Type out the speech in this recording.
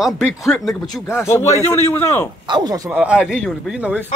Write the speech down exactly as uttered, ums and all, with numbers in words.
I'm big Crip, nigga, but you got But what unit you was on? I was on some uh, I D unit, but you know it's.